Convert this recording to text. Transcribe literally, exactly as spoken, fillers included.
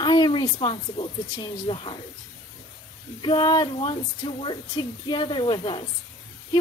I am responsible to change the heart. God wants to work together with us. He